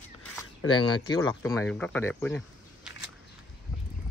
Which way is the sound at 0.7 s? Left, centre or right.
Centre.